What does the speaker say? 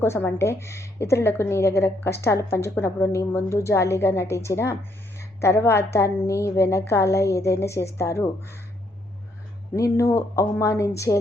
ఎందుకోసం అంటే ఇతరులకు నీ దగ్గర కష్టాలు పంచుకున్నప్పుడు నీ ముందు జాలీగా నటించిన తర్వాత నీ వెనకాల ఏదైనా చేస్తారు. నిన్ను అవమానించే.